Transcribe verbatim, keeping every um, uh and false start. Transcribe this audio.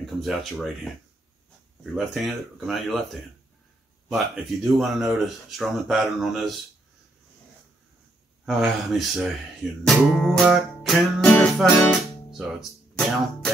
And comes out your right hand. If you're left-handed, it'll come out your left hand. But if you do want to know the strumming pattern on this, uh, let me see. You know I can be found. So it's down, down.